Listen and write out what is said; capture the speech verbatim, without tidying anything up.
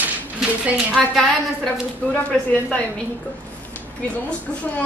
Diseña. Acá nuestra futura presidenta de México. Digamos que eso no.